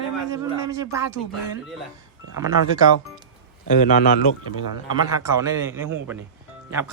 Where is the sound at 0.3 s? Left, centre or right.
Centre.